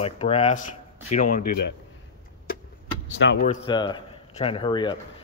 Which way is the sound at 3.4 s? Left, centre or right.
Centre.